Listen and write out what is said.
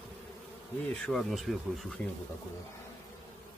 И еще одну светлую сушнинку такую.